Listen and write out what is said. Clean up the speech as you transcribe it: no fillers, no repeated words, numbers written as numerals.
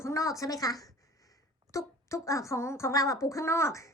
ข้างนอกใช่ไหมคะ ทุกของเราอะปลูกข้างนอก